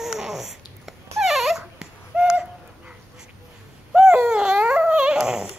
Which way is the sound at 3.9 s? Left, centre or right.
Centre.